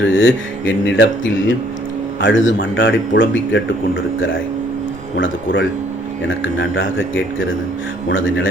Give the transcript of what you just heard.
என்னிடத்தில் அழுது மன்றாடி புலம்பி கேட்டுக்கொண்டிருக்கிறாய். உனது குரல் எனக்கு நன்றாக கேட்கிறது. உனது நிலை.